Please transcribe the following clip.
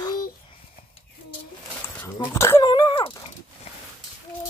Take it on up.